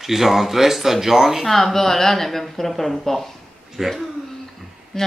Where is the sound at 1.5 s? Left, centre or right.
Centre.